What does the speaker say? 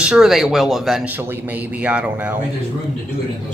Sure they will eventually, maybe, I don't know. I mean, there's room to do it in those.